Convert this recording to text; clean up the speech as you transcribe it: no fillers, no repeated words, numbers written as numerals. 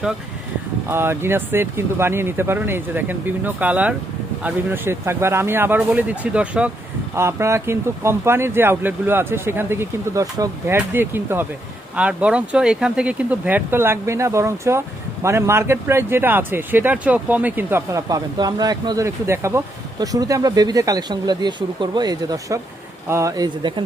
Dinner set কিন্তু বানিয়ে নিতে পারবেন। এই যে দেখেন, বিভিন্ন কালার আর বিভিন্ন শেপ থাকবে। আর আমি আবারও বলে দিচ্ছি দর্শক, আপনারা কিন্তু কোম্পানির যে আউটলেটগুলো আছে সেখান থেকে কিন্তু দর্শক ভ্যাট দিয়ে কিনতে হবে। আর বরঞ্চ এখান থেকে কিন্তু ভ্যাট তো লাগবে না, বরঞ্চ মানে মার্কেট প্রাইস যেটা আছে সেটার চেয়েও কমে কিন্তু আপনারা পাবেন। তো আমরা এক নজর একটু দেখাবো। তো শুরুতে আমরা বেবিদের কালেকশনগুলো দিয়ে শুরু করব। এই যে দর্শক, এই যে দেখেন।